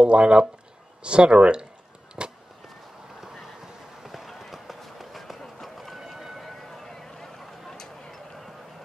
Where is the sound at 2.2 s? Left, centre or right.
Right.